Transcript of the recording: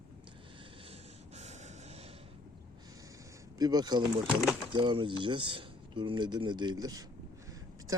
Bir bakalım bakalım. Devam edeceğiz. Durum nedir ne değildir. Bir